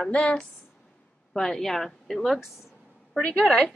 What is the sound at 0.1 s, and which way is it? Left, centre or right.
Speech, left.